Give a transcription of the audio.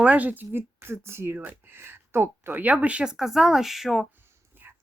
Залежить від цілей. Тобто, я би ще сказала, що